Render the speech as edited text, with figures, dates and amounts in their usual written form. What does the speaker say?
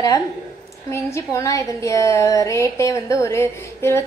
மிஞ்சி போனால் இதனுடைய ரேட்டே வந்து ஒரு